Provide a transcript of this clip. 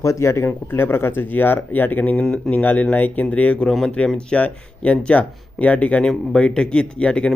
या ठिकाणी कुठल्या प्रकारचं GR या ठिकाणी निघालेलं नाही. केंद्रीय गृहमंत्री अमित शहा यांच्या या ठिकाणी बैठकीत या ठिकाणी.